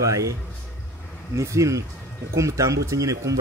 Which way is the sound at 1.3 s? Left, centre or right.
Right.